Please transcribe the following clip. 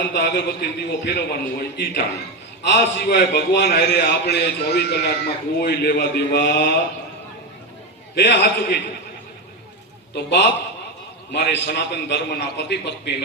અગરબત્તી દીવો ફેરવવાનું હોય ઈ ટાણે. આ સિવાય ભગવાન હારે આપણે 24 કલાકમાં કોઈ લેવા દેવા હે? સાચું કીધું તો બાપ, મારે સનાતન ધર્મના પતિ પત્ની.